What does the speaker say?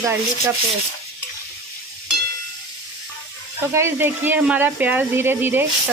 Garlic का paste. तो guys देखिए हमारा प्याज धीरे धीरे।